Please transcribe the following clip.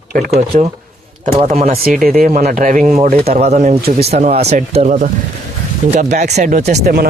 పెట్టుకోవచ్చు. తర్వాత మన సీట్ ఇది, మన డ్రైవింగ్ మోడ్ తర్వాత మేము చూపిస్తాను ఆ సైడ్. తర్వాత ఇంకా బ్యాక్ సైడ్ వచ్చేస్తే మన.